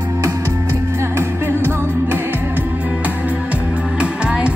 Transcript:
Thinking I belong there. I